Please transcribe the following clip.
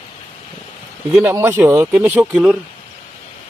Iki nek emas ya kene sugih, Lur.